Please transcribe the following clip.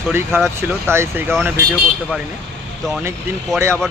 শরীর খারাপ ছিল, তাই সেই কারণে ভিডিও করতে পারিনি। তো অনেক দিন পরে আবার।